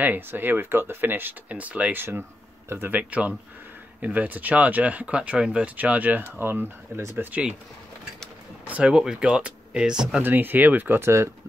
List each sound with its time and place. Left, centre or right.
0.0 s speech: right
2.0 s speech: right
3.0 s speech: right
7.0 s speech: right
7.2 s speech: right
8.6 s speech: right
8.9 s speech: centre
10.2 s speech: right
11.0 s speech: right